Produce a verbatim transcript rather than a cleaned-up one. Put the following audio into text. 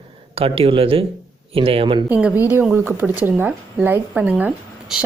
காட்டியுள்ளது இந்த யமன். எங்கள் வீடியோ உங்களுக்கு பிடிச்சிருந்தா லைக் பண்ணுங்கள்.